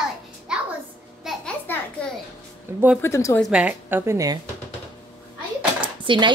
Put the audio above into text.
That's not good. Boy, put them toys back up in there. Are you? See, now.